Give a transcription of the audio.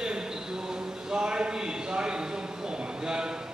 Em chu zai mi zai inzawm khawmah hian.